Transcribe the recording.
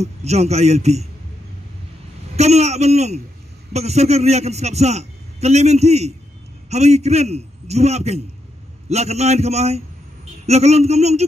Jong ka ILP. Kamla banlong baka sarkar ria kan skapsa kan lementi habangi keren jubab kan la kan lain kamai la kalon kamlong.